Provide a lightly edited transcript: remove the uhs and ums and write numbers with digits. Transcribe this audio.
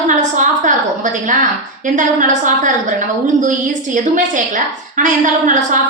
நல்லா சாஃப்டாக இருக்கும். பார்த்தீங்களா, எந்த அளவுக்கு நல்லா சாஃப்டாக இருக்கு பாருங்க. நம்ம உளுந்து ஈஸ்ட் எதுவுமே சேர்க்கல, ஆனால் எந்த அளவுக்கு நல்லா சாஃப்டாக.